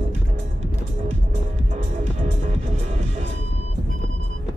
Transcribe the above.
(no speech)